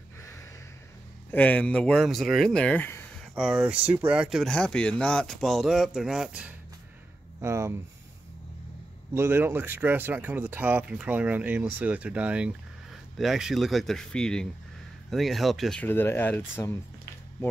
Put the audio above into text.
And the worms that are in there are super active and happy and not balled up. They're not, they don't look stressed. They're not coming to the top and crawling around aimlessly like they're dying. They actually look like they're feeding. I think it helped yesterday that I added some more.